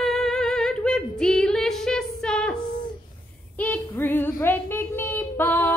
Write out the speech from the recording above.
With delicious sauce. It grew great big meatballs.